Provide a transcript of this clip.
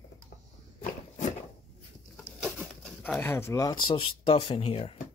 I have lots of stuff in here.